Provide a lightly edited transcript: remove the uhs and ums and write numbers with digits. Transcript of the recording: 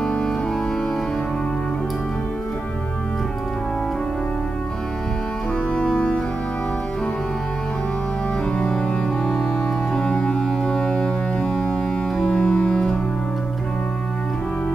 (no speech)